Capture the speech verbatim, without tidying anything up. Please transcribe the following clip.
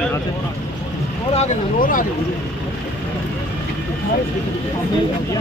और आगे और आगे।